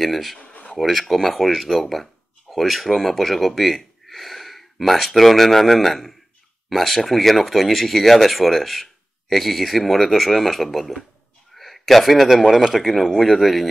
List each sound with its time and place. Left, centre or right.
0.0 s a man's voice: centre
0.4 s a sound: left
0.7 s a man's voice: centre